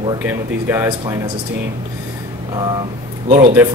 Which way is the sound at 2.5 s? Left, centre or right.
Centre.